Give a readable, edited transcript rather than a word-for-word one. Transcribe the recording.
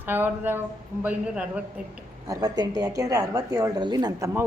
1968. 68. ಯಾಕೆಂದರೆ 67ರಲ್ಲಿ ನನ್ನ ತಮ್ಮ.